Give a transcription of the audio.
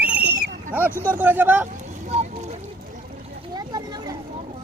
হ্যাঁ, সুন্দর করে যাবা।